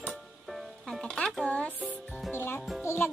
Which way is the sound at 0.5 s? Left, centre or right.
Centre.